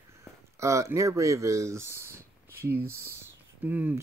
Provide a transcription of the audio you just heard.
Nira Brave is... She's